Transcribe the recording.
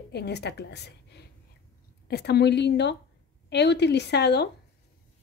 En esta clase. Está muy lindo. He utilizado.